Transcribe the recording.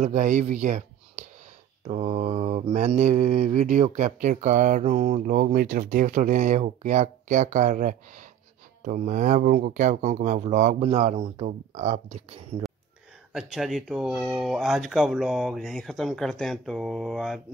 लगाई हुई है। तो मैंने वीडियो कैप्चर कर रहा हूँ, लोग मेरी तरफ देख तो रहे हैं ये क्या क्या कर रहा है। तो मैं अब उनको क्या कहूँ कि मैं व्लॉग बना रहा हूँ, तो आप देखें। अच्छा जी, तो आज का व्लॉग यहीं ख़त्म करते हैं। तो।